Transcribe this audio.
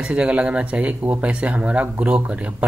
ऐसी जगह लगाना चाहिए कि वो पैसे हमारा ग्रो करे।